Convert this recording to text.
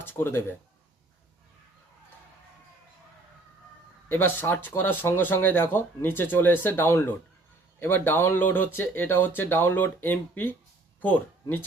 করে দেবে। এবার সার্চ করার সঙ্গে সঙ্গে দেখো নিচে চলে এসেছে ডাউনলোড। এবার ডাউনলোড হচ্ছে, এটা হচ্ছে ডাউনলোড MP4। নিচে।